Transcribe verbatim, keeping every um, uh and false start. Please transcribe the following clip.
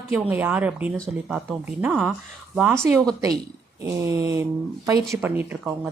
யார் அப்படின்னு சொல்லி பார்த்தோம் அப்படின்னா, வாசயோகத்தை பயிற்சி பண்ணிகிட்ருக்கவங்க.